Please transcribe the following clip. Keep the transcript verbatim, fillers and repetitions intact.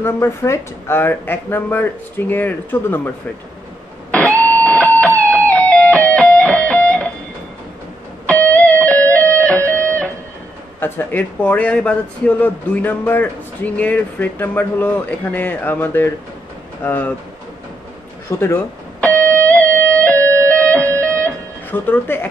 নম্বর freight আর এক number স্ট্রিংয়ের চোদ্দ নম্বর freight. আচ্ছা, এরপরে আমি বাজাচ্ছি হলো দুই নাম্বার স্ট্রিংয়ের ফ্রেট নাম্বার হলো এখানে আমাদের সতেরো, সতেরোতে।